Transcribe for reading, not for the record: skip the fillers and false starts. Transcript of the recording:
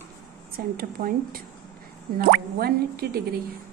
Center point. Now 180 degree.